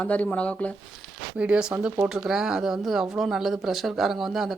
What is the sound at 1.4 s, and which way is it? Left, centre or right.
Speech, right.